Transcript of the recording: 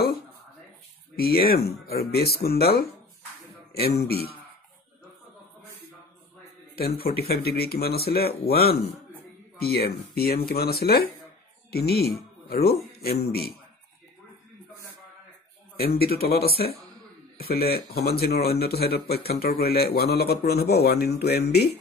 PM আৰু বেছ কোনডাল? MB। Tan 45 degree কিমান আছিলে? 1 PM। PM কিমান আছিলে? 3 আৰু MB। MBটো তলত আছে, এইফালে সমান চিহ্নৰ অন্যটো চাইডত পক্ষান্তৰ কৰিলে ওৱানৰ লগত পূৰণ হ'ব, 1 into MB।